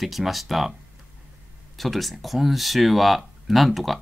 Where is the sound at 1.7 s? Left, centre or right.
Centre.